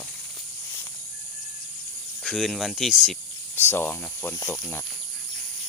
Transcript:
คืนวันที่ 12นะฝนตกหนัก